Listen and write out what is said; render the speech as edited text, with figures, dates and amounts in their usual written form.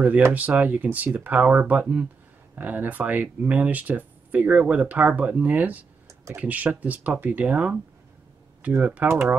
To the other side, you can see the power button, and if I manage to figure out where the power button is, I can shut this puppy down, do a power